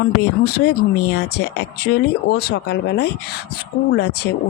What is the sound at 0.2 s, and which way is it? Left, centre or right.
Speech, left.